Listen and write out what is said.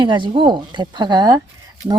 해가지고 대파가 너무.